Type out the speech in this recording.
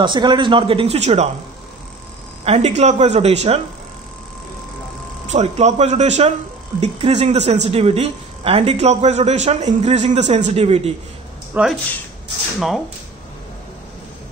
The second light is not getting switched on. Anti-clockwise rotation, sorry, clockwise rotation decreasing the sensitivity, anti-clockwise rotation increasing the sensitivity. Right now.